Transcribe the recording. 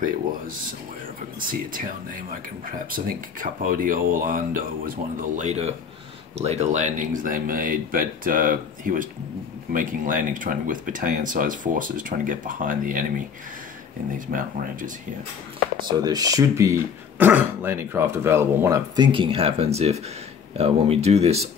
It was somewhere, if I can see a town name, I can perhaps, I think Capo di Orlando was one of the later landings they made, but he was making landings trying with battalion-sized forces, trying to get behind the enemy in these mountain ranges here. So there should be landing craft available. What I'm thinking happens if when we do this